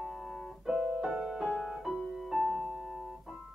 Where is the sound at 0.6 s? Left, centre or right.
Centre.